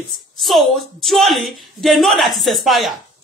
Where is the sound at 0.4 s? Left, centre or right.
Centre.